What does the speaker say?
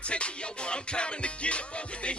Take me over, I'm climbing to get above. They